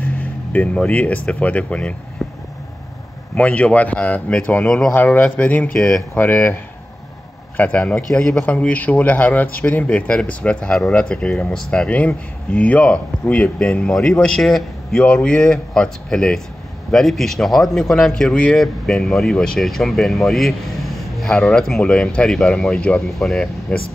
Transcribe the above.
بنماری استفاده کنین. ما اینجا باید متانول رو حرارت بدیم که کار خطرناکی اگه بخوایم روی شعله حرارتش بدیم، بهتره به صورت حرارت غیر مستقیم یا روی بنماری باشه یا روی hot plate، ولی پیشنهاد می‌کنم که روی بنماری باشه چون بنماری حرارت ملایمتری برای ما ایجاد می‌کنه. نسبت.